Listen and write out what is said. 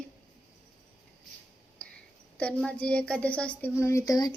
तर माझी एकादश असते म्हणून इथं घातली.